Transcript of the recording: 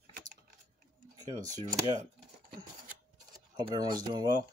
Okay, let's see what we got. Hope everyone's doing well.